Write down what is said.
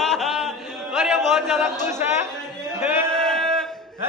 और ये बहुत ज्यादा खुश है।